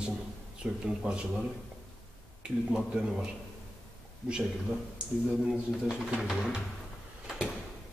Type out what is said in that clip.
Söktüğümüz parçaları kilit maddeni var. Bu şekilde. İzlediğiniz için teşekkür ediyorum.